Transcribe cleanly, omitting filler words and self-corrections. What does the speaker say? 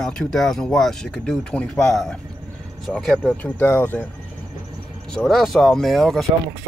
2,000 watts. It could do 25. So I kept it at 2,000. So that's all, man. Like I said, I'm